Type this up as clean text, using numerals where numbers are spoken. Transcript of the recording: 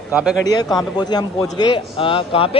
कहाँ पे खड़ी है, कहाँ पे पहुँचे हम? पहुँच गए कहाँ पे?